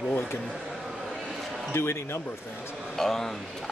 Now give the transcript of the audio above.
Roy can do any number of things.